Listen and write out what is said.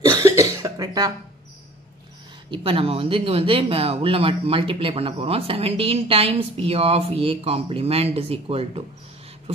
கரெக்டாக? இப்போ நம்ம வந்து இங்கே வந்து உள்ள மல்டிப்ளை பண்ண போகிறோம். 17 times P of A complement is equal to.